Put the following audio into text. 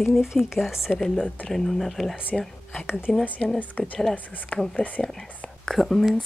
Significa ser el otro en una relación. A continuación escucharás sus confesiones. Comenzamos.